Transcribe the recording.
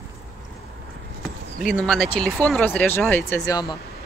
Блін, у мене телефон розряджається, зяма.